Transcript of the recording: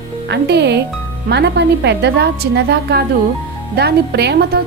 అంటే మన పని పెద్దదా చిన్నదా కాదు, దాన్ని ప్రేమతో.